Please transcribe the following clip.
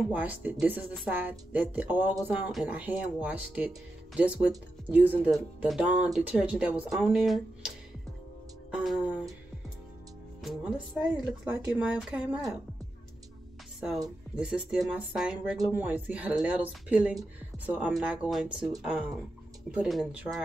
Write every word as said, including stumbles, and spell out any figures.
Washed it. This is the side that the oil was on, and I hand washed it just with using the, the Dawn detergent that was on there. Um, I wanna say it looks like it might have came out. So this is still my same regular one. You see how the letters peeling? So I'm not going to um, put it in the dryer.